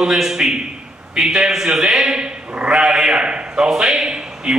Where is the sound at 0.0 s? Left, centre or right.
Centre.